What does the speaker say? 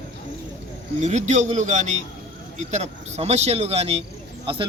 నిరుద్యోగులు కానీ ఇతర సమస్యలు కానీ అసలు.